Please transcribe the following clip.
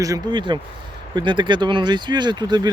Свіжим повітрям. Хоч не таке, то воно вже й свіже тут біля.